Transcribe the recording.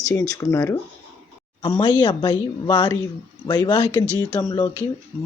నిశ్చయించుకున్నారు. అమ్మాయి అబ్బాయి వారి వైవాహిక జీవితంలోకి.